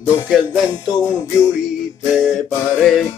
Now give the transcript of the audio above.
Do che el vento un violì te pare.